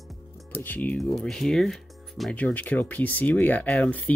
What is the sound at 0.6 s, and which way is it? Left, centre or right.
Speech, left.